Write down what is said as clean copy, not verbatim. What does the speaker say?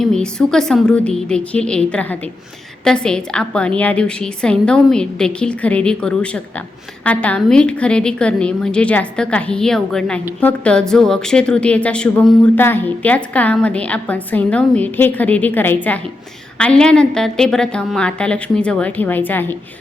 नेहमी सुख समृद्धी देखील येत राहते. तसेच आपण या दिवशी सैंधव मीठ देखील खरेदी करू शकता. आता मीठ खरेदी करणे म्हणजे जास्त काहीही अवघड नाही. फक्त जो अक्षय तृतीयेचा शुभमुहूर्त आहे त्याच काळामध्ये आपण सैंधव मीठ हे खरेदी करायचं आहे. आणल्यानंतर ते प्रथम माता लक्ष्मीजवळ ठेवायचं आहे.